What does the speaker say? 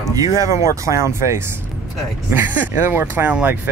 You have a more clown face. Thanks. You have a more clown-like face.